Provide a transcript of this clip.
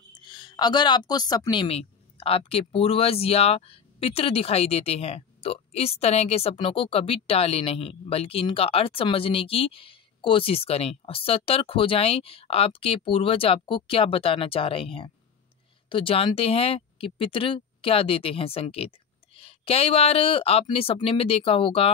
अगर आपको सपने में आपके पूर्वज या पितृ दिखाई देते हैं तो इस तरह के सपनों को कभी टालें नहीं, बल्कि इनका अर्थ समझने की कोशिश करें और सतर्क हो जाएं, आपके पूर्वज आपको क्या बताना चाह रहे हैं। तो जानते हैं कि पितृ क्या देते हैं संकेत। कई बार आपने सपने में देखा होगा।